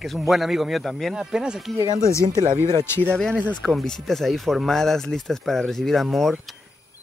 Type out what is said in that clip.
Que es un buen amigo mío también. Apenas aquí llegando se siente la vibra chida. Vean esas combisitas ahí formadas, listas para recibir amor.